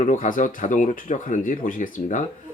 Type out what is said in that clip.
가서 자동으로 추적하는지 보시겠습니다.